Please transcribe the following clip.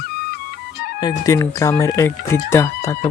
একদিন গ্রামের এক বৃদ্ধা তাকে।